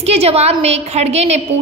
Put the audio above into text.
इसके जवाब में खड़गे ने।